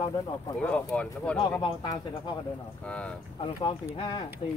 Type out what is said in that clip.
เราเดินออกก่อน ผมออกก่อนแล้วพ่อ พ่อก็มองตามเสร็จแล้วพ่อก็เดินออก อ่า ลองซ้อม4 5 4